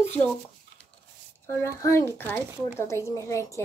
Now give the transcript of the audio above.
Yok. Sonra hangi kalp? Burada da yine renkli.